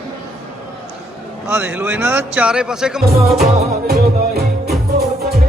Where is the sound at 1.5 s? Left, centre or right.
Centre.